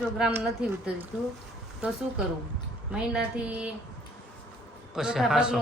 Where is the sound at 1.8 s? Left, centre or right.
Centre.